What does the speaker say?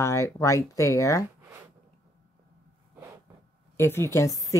Right there. If you can see.